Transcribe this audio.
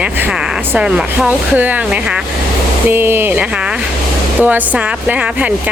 นะคะสำหรับห้องเครื่องนะคะ นี่นะคะ ตัวซับนะคะแผ่น